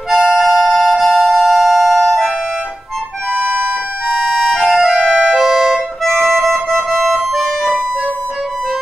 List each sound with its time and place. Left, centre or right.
0.2 s music: centre
4.4 s music: centre
4.7 s music: centre
5.1 s music: centre
5.4 s music: centre
6.0 s music: centre